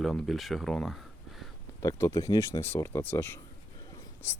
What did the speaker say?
Он більше грона. Так то технічний сорт, а це ж.